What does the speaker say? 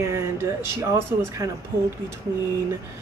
And she also was kind of pulled between